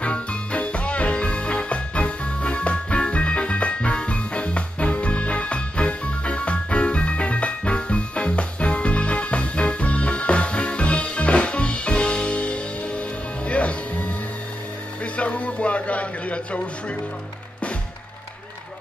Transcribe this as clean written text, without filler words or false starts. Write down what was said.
Yes. Mr. Rude Boy gone here, so we're free from.